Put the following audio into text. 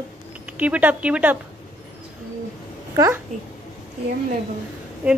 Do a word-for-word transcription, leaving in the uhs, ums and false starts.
Keep it up, keep it up. का? ఏం లేదు.